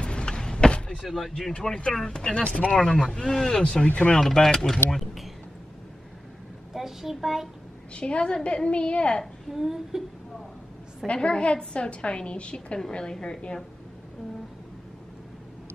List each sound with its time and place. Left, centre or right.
0.0 s vehicle: left
1.0 s speech: centre
2.5 s speech: left
2.9 s speech: centre; by 4.1 s left
4.2 s speech: centre
4.9 s speech: centre
6.7 s a woman's voice: centre
7.9 s a woman's voice: left
9.5 s speech: centre
11.1 s a woman's voice: left